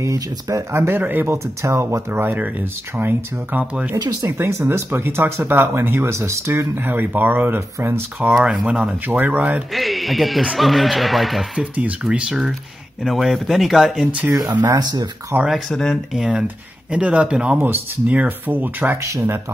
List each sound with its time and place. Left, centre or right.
0.0 s speech: right
0.7 s speech: right
1.6 s speech: right
8.3 s a man's voice: centre; by 9.6 s right
9.8 s a man's voice: centre
11.7 s a man's voice: centre
14.8 s speech: right
15.3 s speech: right
15.7 s a man's voice: centre
16.2 s speech: centre
19.0 s speech: right